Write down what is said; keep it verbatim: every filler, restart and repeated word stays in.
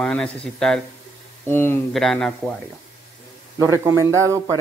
Van a necesitar un gran acuario. Lo recomendado para